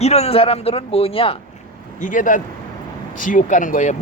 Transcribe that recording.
이런 사람들은 뭐냐? 이게 다 지옥 가는 거예요.